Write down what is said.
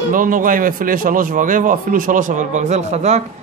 לא נורא אם אפילו יש 3.25, אפילו 3, אבל ברזל חזק.